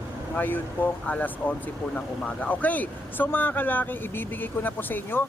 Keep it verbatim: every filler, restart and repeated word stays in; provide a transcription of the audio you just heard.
Ngayon pong alas onse po ng umaga. Okay, so mga kalaki, ibibigay ko na po sa inyo.